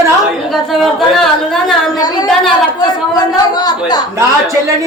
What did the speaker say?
ఇంకా పెడతానా అల్లుడా, నా అన్న బిడ్డ, నా రక్త సంబంధం. నా చెల్లెని.